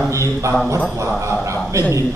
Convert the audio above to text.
บางวัดวาอารามไม่มี